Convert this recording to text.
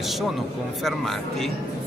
Sono confermati.